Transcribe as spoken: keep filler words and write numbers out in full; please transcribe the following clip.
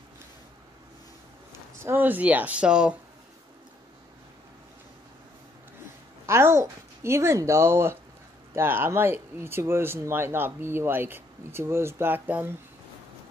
So, yeah, so, I don't, even though that I might, YouTubers might not be, like, YouTubers back then.